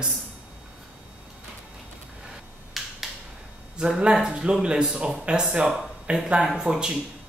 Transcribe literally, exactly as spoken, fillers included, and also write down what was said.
The light luminance of S L eight nine four G.